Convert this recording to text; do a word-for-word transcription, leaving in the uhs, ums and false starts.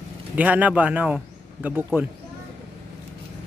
Diha na ba na oh, gabukon.